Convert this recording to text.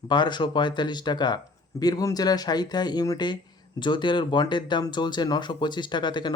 1245 টাকা। বীরভূম জেলার সাঁইথিয়া ইউনিটে জ্যোতি আলুর বন্ডের দাম চলছে 925 টাকা থেকে।